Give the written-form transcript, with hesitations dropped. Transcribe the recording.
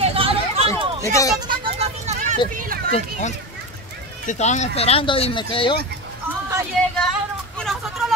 Es que se estaban esperando y me quedé yo. Nunca llegaron. Y nosotros.